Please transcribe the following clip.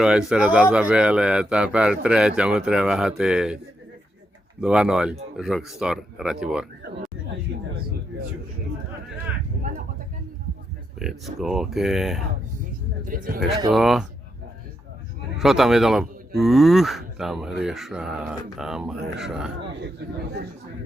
Ой, середа забили, тепер третьому треба гатити. 2-0. Жокстор Ратібор. Підскоки. Гришко. Що там видало? Ух, там Гриша, там Гриша.